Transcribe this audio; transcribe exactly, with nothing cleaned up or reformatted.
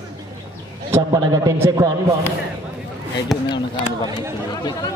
Champanagar team से कौन?